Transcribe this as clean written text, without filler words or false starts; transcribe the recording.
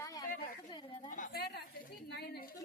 పేరు రాసేసి 9.